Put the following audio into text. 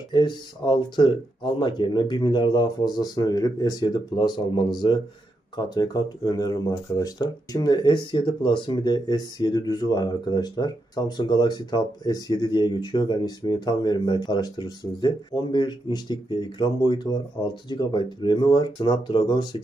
S6 almak yerine 1 milyar daha fazlasını verip S7 Plus almanızı kat ve kat öneririm arkadaşlar. Şimdi S7 Plus'ın bir de S7 düzü var arkadaşlar. Samsung Galaxy Tab S7 diye geçiyor. Ben ismini tam verin, belki araştırırsınız diye. 11 inçlik bir ekran boyutu var. 6 GB RAM'i var. Snapdragon.